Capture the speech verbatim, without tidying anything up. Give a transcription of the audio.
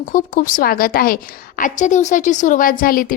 खूप खूप स्वागत आहे. आजच्या दिवसाची सुरुवात झाली ती.